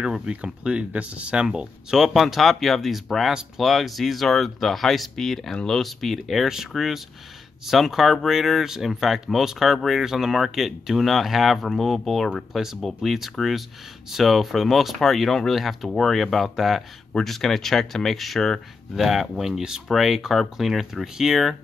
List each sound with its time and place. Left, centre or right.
0.0 s speech: centre
2.0 s speech: centre